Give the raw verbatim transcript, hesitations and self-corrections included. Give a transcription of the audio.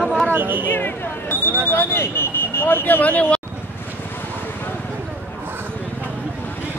पड्क्यो भने।